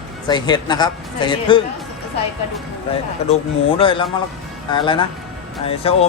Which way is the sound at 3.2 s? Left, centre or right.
Centre.